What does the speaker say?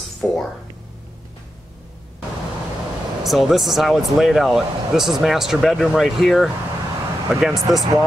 4. So this is how it's laid out. This is master bedroom right here. Against this wall.